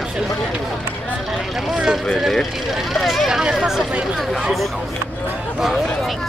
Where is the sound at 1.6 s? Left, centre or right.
Centre.